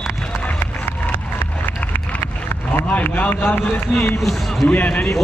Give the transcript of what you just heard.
All right, well done to the teams. Do we have any